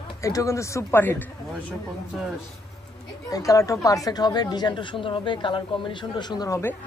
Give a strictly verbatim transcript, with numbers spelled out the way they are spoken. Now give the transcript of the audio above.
এটাও কিন্তু super hit. নয়শো পঞ্চাশ। এই কালারটাও পারফেক্ট হবে, ডিজাইনটা সুন্দর হবে, কালার কম্বিনেশনটা সুন্দর হবে।